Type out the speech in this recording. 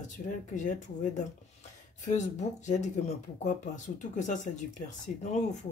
Naturel que j'ai trouvé dans Facebook. J'ai dit que mais pourquoi pas, surtout que ça c'est du persil. Donc il faut.